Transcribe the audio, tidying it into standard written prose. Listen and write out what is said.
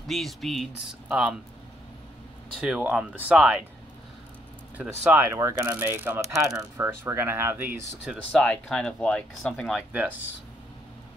These beads to the side. We're going to make a pattern first. We're going to have these to the side, kind of like something like this.